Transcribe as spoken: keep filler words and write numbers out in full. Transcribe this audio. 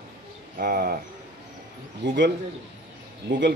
Google Google.